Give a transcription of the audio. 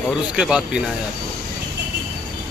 और उसके बाद पीना है आपको।